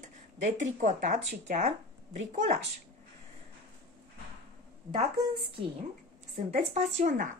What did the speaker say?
de tricotat și chiar bricolaj. Dacă, în schimb, sunteți pasionat